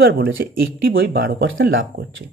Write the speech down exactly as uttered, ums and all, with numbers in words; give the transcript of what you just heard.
এবার বলেছে একটি বই বারো পার্সেন্ট লাভ করছে।